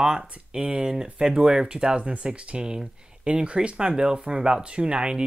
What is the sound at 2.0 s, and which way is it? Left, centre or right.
Speech, right.